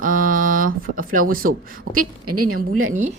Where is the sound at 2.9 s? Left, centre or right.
Right.